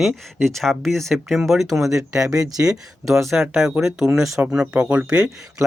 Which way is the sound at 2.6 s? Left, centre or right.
Centre.